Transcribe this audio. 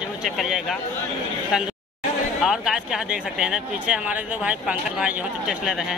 जरूर चेक करिएगा। तंदूरी। और गाइस क्या देख सकते हैं पीछे हमारे जो भाई पंकज भाई जो है तो टेस्ट ले रहे हैं।